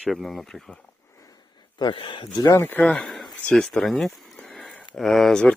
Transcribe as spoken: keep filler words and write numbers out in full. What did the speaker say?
Щебнем, наприклад. Так, ділянка в цій стороні. Е,